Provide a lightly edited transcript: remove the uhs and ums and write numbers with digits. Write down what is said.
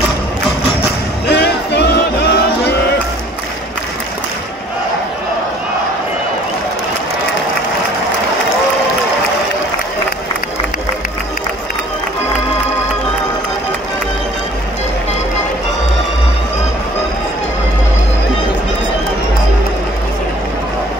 Let's go Dodgers!